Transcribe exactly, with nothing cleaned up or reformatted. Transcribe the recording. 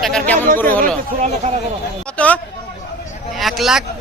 টাকার কেমন গরু হলো? কত? এক লাখ।